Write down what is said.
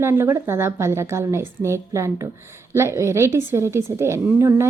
ప్లాంట్లో కూడా దాదాపు 10 రకాలు ఉన్నాయి. స్నేక్ ప్లాంట్ ఇలా వెరైటీస్ వెరైటీస్ అయితే ఎన్ని ఉన్నాయి.